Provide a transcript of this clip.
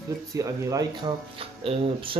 Subskrypcję ani lajka.